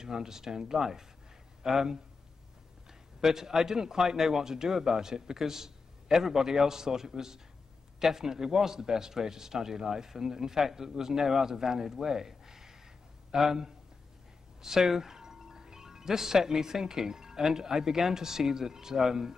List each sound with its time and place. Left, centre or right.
0.0 s a man's voice: centre
3.2 s a man's voice: centre